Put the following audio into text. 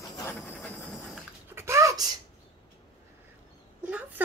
Look at that! Love